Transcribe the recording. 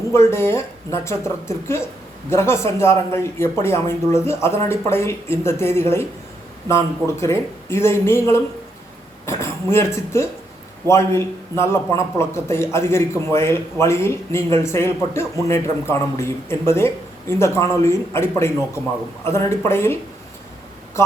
உங்களுடைய நட்சத்திரத்திற்கு கிரக சஞ்சாரங்கள் எப்படி அமைந்துள்ளது, அதன் அடிப்படையில் இந்த தேதிகளை நான் கொடுக்கிறேன். இதை நீங்களும் முயற்சித்து வாழ்வில் நல்ல பணப்புழக்கத்தை அதிகரிக்கும் வழியில் நீங்கள் செயல்பட்டு முன்னேற்றம் காண முடியும் என்பதே இந்த காணொலியின் அடிப்படை நோக்கமாகும். அதன் அடிப்படையில்.